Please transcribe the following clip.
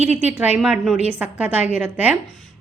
ಈ ರೀತಿ ಟ್ರೈ ಮಾಡಿ ನೋಡಿ, ಸಖತ್ತಾಗಿರುತ್ತೆ.